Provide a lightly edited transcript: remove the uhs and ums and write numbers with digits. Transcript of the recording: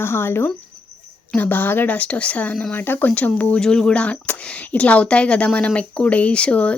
Hall బాగా dust వస్తుంది అన్నమాట. కొంచెం బూజులు కూడా ఇట్లా అవుతాయి కదా మనం ఎక్కువ డేస్.